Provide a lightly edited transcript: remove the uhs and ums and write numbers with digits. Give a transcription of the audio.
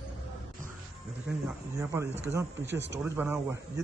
ये देखें यहाँ पर इसके जो पीछे स्टोरेज बना हुआ है, ये।